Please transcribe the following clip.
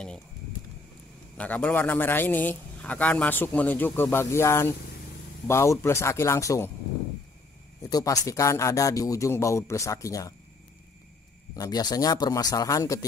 Ini. Nah, kabel warna merah ini akan masuk menuju ke bagian baut plus aki langsung. Itu pastikan ada di ujung baut plus akinya. Nah, biasanya permasalahan ketika